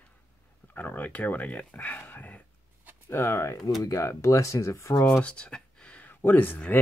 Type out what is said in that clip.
I don't really care what I get. Alright, what we got? Blessings of Frost. What is this?